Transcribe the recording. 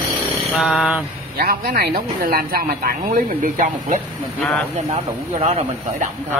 Dạ không, cái này nó làm sao mà tặng không lý mình đưa cho 1 lít, mình chỉ đổ cho nó đủ vô đó rồi mình khởi động thôi.